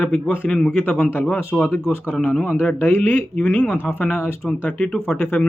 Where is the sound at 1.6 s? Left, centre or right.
Left.